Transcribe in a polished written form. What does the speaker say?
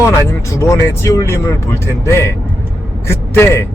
번 아니면 두 번의 찌올림을 볼 텐데 그때.